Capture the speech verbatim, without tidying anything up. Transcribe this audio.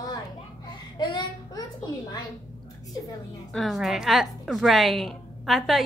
And then, well, it's gonna be mine. She's really nice. All right. I, right. I thought.